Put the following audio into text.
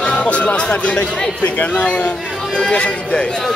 Ik was de laatste tijd weer een beetje oppikken en nou heb ik weer zo'n idee.